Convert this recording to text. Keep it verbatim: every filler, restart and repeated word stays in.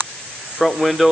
Front window.